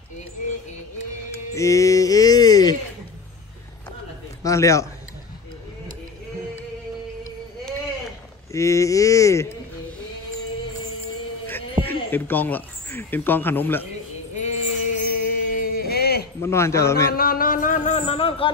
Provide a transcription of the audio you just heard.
เอ เอ นอนแล้ว เอ เอ เห็นกล่องละ เห็นกล่องขนมละ มันนอนเจ้าเหรอแม่ นอน นอน นอน นอน นอนก่อน